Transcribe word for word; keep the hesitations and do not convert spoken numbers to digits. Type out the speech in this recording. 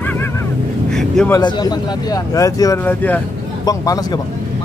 Dia mau latihan. Latihan. Latihan, latihan. Bang, panas gak, Bang?